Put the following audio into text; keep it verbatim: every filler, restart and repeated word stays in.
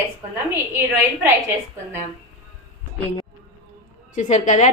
వేసుకుందాం. ఈ రొయ్యలు ఫ్రై చేసుకుందాం. చూసారు కదా.